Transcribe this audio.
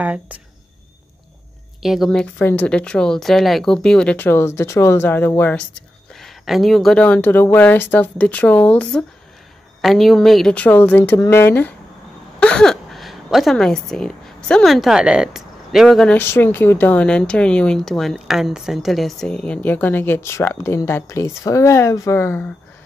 That you go make friends with the trolls. They're like, go be with the trolls. The trolls are the worst. And you go down to the worst of the trolls and you make the trolls into men. What am I saying? Someone thought that they were going to shrink you down and turn you into an ant and tell you, say, you're going to get trapped in that place forever.